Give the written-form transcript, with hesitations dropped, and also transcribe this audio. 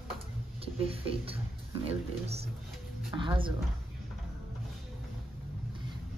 Que perfeito. Meu Deus. Arrasou.